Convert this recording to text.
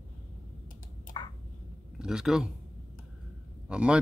Let's go. I might